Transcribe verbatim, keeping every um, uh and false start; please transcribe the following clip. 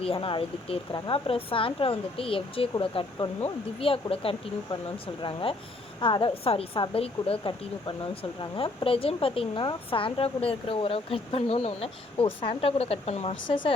ரியானா அழுதுகிட்டே இருக்கிறாங்க. அப்புறம் சாண்ட்ரா வந்துட்டு எஃப்ஜே கூட கட் பண்ணணும், திவ்யா கூட கண்டினியூ பண்ணணும்னு சொல்கிறாங்க. அதான் சாரி, சபரி கூட கண்டினியூ பண்ணணும்னு சொல்கிறாங்க. பிரஜன் பார்த்தீங்கன்னா சாண்ட்ரா கூட இருக்கிற உறவை கட் பண்ணணும்னு ஒன்று, ஓ சாண்ட்ரா கூட கட் பண்ணுமா? Sir sir.